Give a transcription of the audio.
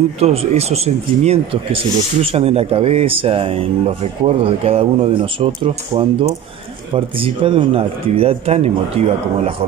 Esos sentimientos que se le cruzan en la cabeza, en los recuerdos de cada uno de nosotros cuando participa de una actividad tan emotiva como la jornada.